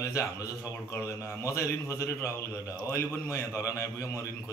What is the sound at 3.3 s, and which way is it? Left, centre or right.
Speech, left.